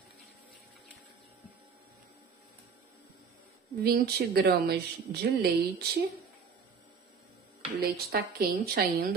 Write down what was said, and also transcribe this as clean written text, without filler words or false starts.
20 gramas de leite. O leite tá quente ainda.